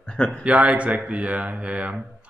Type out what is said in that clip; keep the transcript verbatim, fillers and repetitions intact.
Yeah, exactly. Yeah, yeah, yeah.